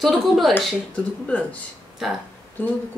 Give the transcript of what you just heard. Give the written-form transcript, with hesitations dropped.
Tudo com blush? Tudo com blush. Tá. Tudo com